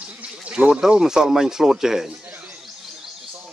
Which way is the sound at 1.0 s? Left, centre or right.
Centre.